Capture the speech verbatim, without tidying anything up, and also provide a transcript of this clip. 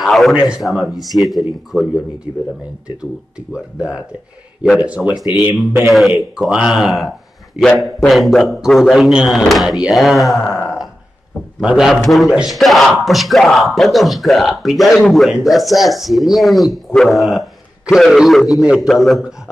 Onesta, ma vi siete rincoglioniti veramente tutti, guardate. Io adesso questi li imbecco, ah, li appendo a coda in aria, ah. Ma che volete? Scappa, scappa, tu scappi, delinquente, assassino, vieni qua, che io ti metto alla,